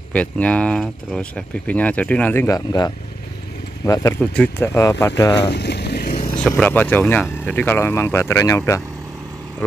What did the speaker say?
Bednya, terus FPV nya, jadi nanti nggak tertuju pada seberapa jauhnya. Jadi kalau memang baterainya udah